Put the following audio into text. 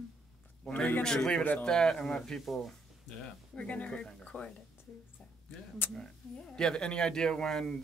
Well, maybe we should leave it at that and let people. Yeah. We're gonna record it too. So. Yeah. Right. Yeah. Do you have any idea when